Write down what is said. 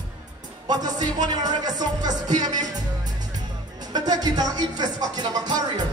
But you see money when Reggae Sumfest pay me, I take it and invest back in my career.